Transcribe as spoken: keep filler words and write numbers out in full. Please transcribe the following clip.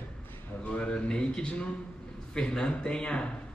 Agora, naked, não. O Fernando tem a.